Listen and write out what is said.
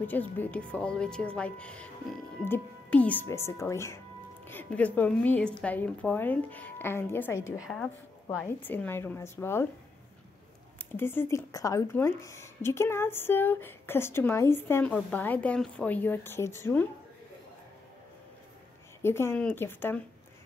Which is beautiful, which is like the peace basically, because for me it's very important. And yes, I do have lights in my room as well. This is the cloud one. You can also customize them or buy them for your kids' room. You can give them.